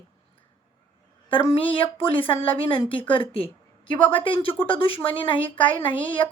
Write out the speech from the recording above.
तर मी एक पोलिसांना विनंती करते की बाबा त्यांची कुठं दुश्मनी नाही, काय नाही. एक.